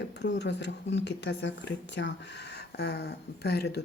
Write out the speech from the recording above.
Про розрахунки та закриття переду.